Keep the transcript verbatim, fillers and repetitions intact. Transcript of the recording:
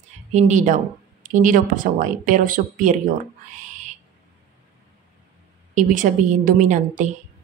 Hindi daw. Hindi daw pasaway, pero superior. Ibig sabihin, dominante.